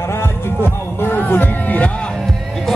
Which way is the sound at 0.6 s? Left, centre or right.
Left.